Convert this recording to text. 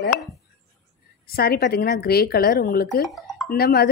Sorry பார்த்தீங்கன்னா grey colour. உங்களுக்கு இந்த மாதிரி.